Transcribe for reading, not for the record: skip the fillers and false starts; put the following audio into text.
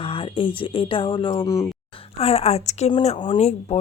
আর এই যে এটা হলো, আর আজকে মানে অনেক।